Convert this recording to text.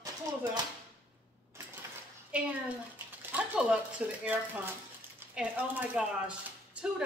Pulls up, and I pull up to the air pump, and oh my gosh, $2.